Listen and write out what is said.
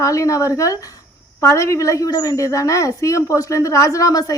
ஸ்டாலின் அவர்கள் பதவி விலகிவிட வேண்டியதானே? சிஎம் போஸ்ட்லேருந்து ராஜினாமா.